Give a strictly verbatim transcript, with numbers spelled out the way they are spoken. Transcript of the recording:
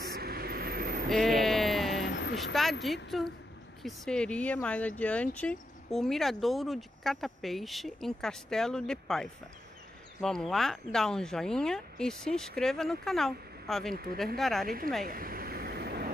É, está dito que seria mais adiante o Miradouro de Catapeixe, em Castelo de Paiva. Vamos lá, dá um joinha e se inscreva no canal Aventuras da Arara Edmeia.